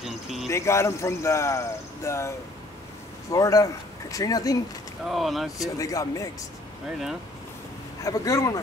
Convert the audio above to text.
They got them from the Florida Katrina thing. Oh, no kidding. So they got mixed. Right now. Have a good one, my